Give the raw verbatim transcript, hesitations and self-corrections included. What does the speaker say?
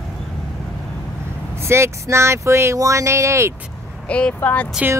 Six nine three one eight eight eight five two.